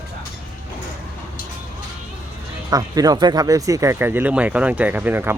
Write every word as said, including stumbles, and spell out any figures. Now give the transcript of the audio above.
อ่ะพี่น้องแฟนคลับ FC ไก่ๆอย่าลืมมาให้กำลังใจครับพี่น้องครับ